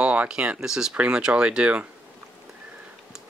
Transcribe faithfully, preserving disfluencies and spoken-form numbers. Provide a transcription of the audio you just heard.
I can't, this is pretty much all they do.